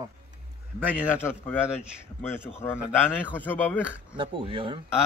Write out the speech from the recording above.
Będzie za to odpowiadać, bo jest ochrona danych osobowych. Na pół wziąłem.